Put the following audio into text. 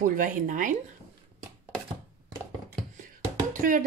Pulver hinein und rühre.